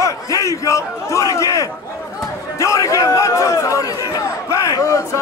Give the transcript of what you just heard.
There you go. Do it again. Do it again. 1, 2, 3. Bang.